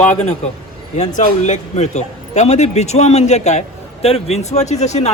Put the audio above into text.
वाघनखं यांचा उल्लेख मिळतो. त्यामध्ये बिछवा म्हणजे काय, तर विंचवाची जशी